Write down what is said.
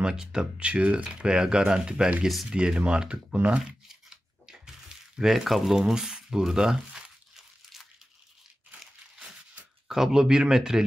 Kitapçığı veya garanti belgesi diyelim artık buna. Ve kablomuz burada. Kablo 1 metre.